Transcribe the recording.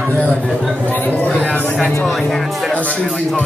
Yeah, I totally can't stand in front of me, like totally.